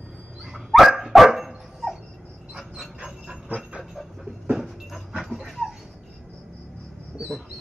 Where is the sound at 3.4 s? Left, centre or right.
Right.